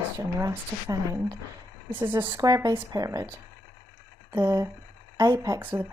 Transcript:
Question you're asked to find. This is a square base pyramid. The apex of the